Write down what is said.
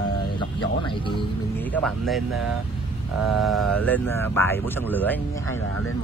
Lọc gió này thì mình nghĩ các bạn nên lên bài bố xăng lửa hay là lên.